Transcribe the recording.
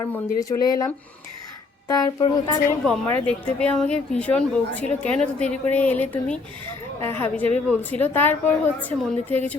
মন্দিরে চলে এলাম। তারপর হচ্ছে বম্মারা দেখতে পেয়ে আমাকে ভীষণ বকছিল, কেন তো দেরি করে এলে তুমি, হাবিজাবি বলছিল। তারপর হচ্ছে মন্দির থেকে কিছু